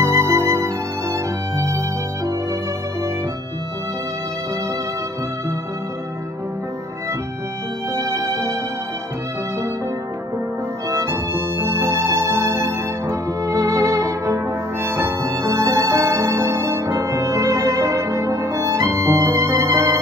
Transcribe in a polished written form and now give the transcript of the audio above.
(no speech)